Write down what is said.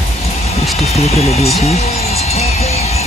Stage থেকে ফেলে দিয়েছি।